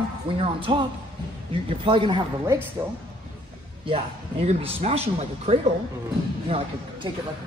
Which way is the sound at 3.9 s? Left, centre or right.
Right.